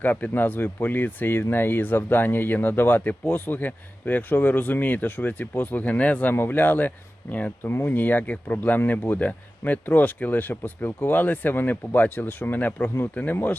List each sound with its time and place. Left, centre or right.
0.0 s speech: left
6.3 s speech: left
7.6 s speech: left
7.9 s speech: left